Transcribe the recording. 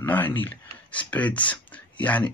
Nile spreads يعني.